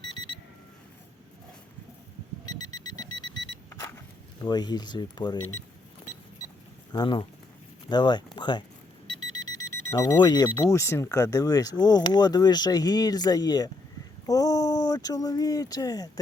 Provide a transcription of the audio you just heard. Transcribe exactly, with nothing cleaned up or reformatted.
Давай гільзою порий. Ану, давай, пхай. А во є бусинка, дивись. Ого, дивись, ще гільза є. О, чоловіче.